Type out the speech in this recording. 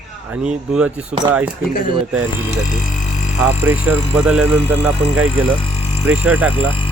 आणि दुधाची सुद्धा आईस्क्रीम त्याच्यामध्ये तयार केली जाते. हा प्रेशर बदलल्यानंतर आपण काय केलं, प्रेशर टाकला.